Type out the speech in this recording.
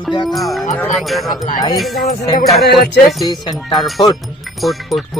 Centre foot, centre foot foot foot.